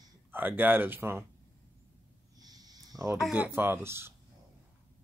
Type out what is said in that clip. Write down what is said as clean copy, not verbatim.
Our guidance from. All the good fathers.